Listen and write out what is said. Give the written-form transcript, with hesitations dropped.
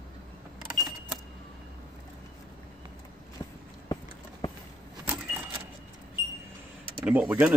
And then what we're going